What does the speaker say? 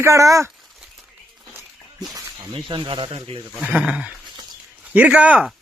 இருக்காடா? அமேசான் காடாட்டம் இருக்குல்ல இது. இருக்கா?